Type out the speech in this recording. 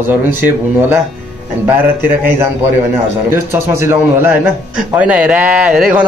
हजुर पनि सेभ हुनु होला। अनि बाहिरतिर कहीँ जानु पऱ्यो भने हजुर यो चस्मा चाहिँ लाउनु होला होइन। ऐना हेरे हेरेकन।